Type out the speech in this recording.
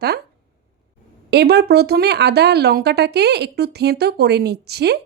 এবার প্রথমে আদা আর লঙ্কাটাকে একটু থেঁতো করে নিচ্ছি।